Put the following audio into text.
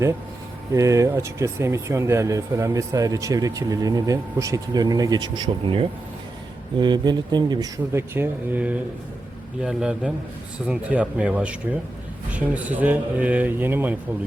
De açıkçası emisyon değerleri falan vesaire, çevre kirliliğini de bu şekilde önüne geçmiş olunuyor. Belirttiğim gibi şuradaki yerlerden sızıntı yapmaya başlıyor. Şimdi size yeni manifoldu.